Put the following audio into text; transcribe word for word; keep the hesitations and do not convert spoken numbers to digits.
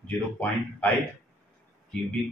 Zero point five cubic.